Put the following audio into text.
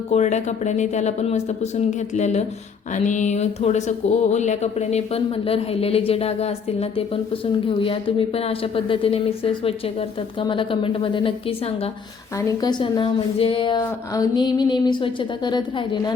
कोरड्या कपड्याने त्याला पण मस्त पुसून घेतलेलं आणि थोडंसं ओल्या कपड्याने पण म्हणलं राहिलेले जे डागा असतील ना ते पण पुसून घेऊया. तुम्ही पण अशा पद्धतीने मिक्सर स्वच्छ करतात का, मला कमेंटमध्ये नक्की सांगा. आणि कसं ना म्हणजे नेहमी नेहमी स्वच्छता करत राहिले ना.